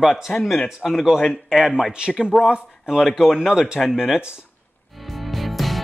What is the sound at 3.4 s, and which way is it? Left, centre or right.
Speech, centre.